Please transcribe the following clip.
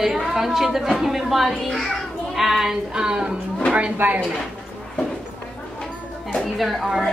The functions of the human body and our environment. And these are our